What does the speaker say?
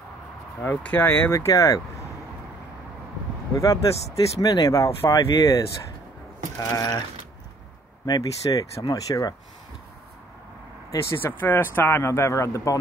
Okay, here we go. We've had this Mini about 5 years, maybe 6, I'm not sure. This is the first time I've ever had the